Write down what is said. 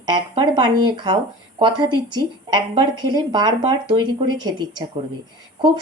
একবার বানিয়ে খাও, কথা দিচ্ছি একবার খেলে বারবার তৈরি করে খেতে ইচ্ছা করবে। খুব।